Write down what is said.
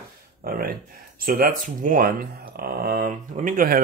All right, so that's one. Let me go ahead.